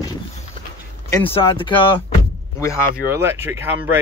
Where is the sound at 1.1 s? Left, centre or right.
Left.